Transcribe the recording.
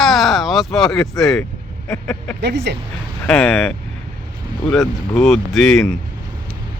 আওয়াজ পাওয়া গেছে। দেখেছেন? হ্যাঁ, পুরো ভূত জিন।